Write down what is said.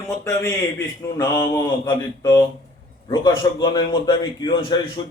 মধ্যে আমি বিষ্ণু নামক আদিত্য, প্রকাশকগণের মধ্যে আমি কিরণশালী সূর্য।